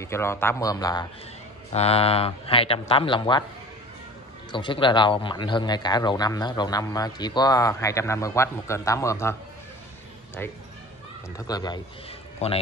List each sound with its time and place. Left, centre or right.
0.0 s speech: centre
4.5 s a man's voice: centre